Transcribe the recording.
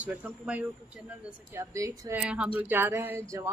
Welcome to my YouTube channel. जैसा कि आप देख रहे हैं, हम लोग जा रहे हैं जवान।